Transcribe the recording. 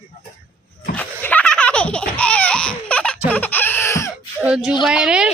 চলো, তো জুবাইরের।